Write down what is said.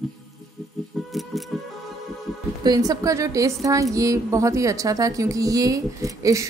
तो इन सब का जो टेस्ट था ये बहुत ही अच्छा था, क्योंकि ये इस